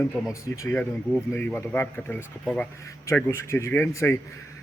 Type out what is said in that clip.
Pomocniczy jeden, główny i ładowarka teleskopowa. Czegoż chcieć więcej.